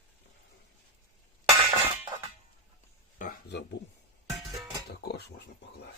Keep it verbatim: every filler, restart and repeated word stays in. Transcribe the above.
А, забув. Також можна покласти.